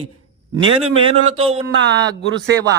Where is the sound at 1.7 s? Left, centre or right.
Right.